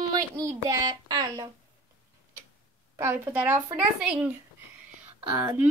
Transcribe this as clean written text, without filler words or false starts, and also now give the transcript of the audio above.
Might need that. I don't know. Probably put that out for nothing.